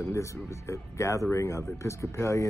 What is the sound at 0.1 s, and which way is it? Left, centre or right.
Speech, left.